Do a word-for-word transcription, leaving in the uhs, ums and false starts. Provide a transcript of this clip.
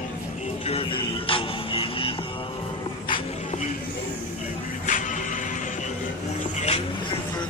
حبك للأرض مداد، للأرض مداد.